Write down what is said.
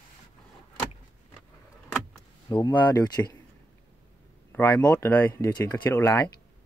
Núm điều chỉnh Drive mode ở đây, điều chỉnh các chế độ lái.